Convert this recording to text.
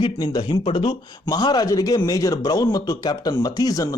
ಗಿಲ್ಗಿಟ್ನಿಂದ ಹಿಂಪಡೆದು ಮಹಾರಾಜರಿಗೆ major brown ಮತ್ತು captain ಮಥೀಸ್ ಅನ್ನು